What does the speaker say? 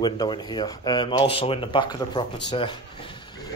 Window in here. Also in the back of the property.